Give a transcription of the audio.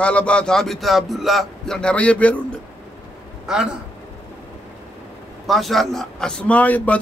சாலபா, தாபித்தா, அப்துல்லா, இதில் நிறைய பேர் உண்டு. ஆனால் மாஷா அல்லாஹ் அஸ்மா.